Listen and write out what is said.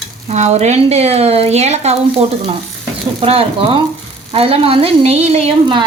ஒரு 2 ஏலக்காவும் போட்டுக்கணும், சூப்பராக இருக்கும். அது இல்லாமல் வந்து நெய்யிலையும்.